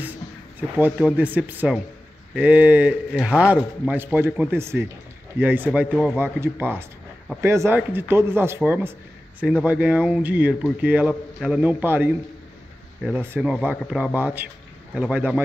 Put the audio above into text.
Você pode ter uma decepção. É raro, mas pode acontecer. E aí você vai ter uma vaca de pasto. Apesar que de todas as formas, você ainda vai ganhar um dinheiro, porque ela não parindo, ela sendo uma vaca para abate, ela vai dar mais.